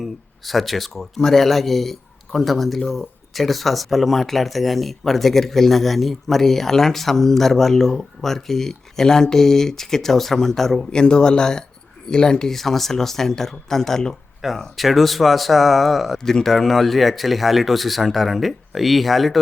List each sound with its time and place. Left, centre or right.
0.0 s speech: centre
10.9 s speech: centre
12.5 s speech: centre
14.6 s speech: centre